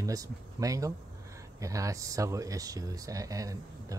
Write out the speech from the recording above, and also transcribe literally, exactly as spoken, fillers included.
This mango, it has several issues, and, and the